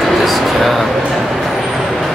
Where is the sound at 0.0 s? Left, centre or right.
Centre.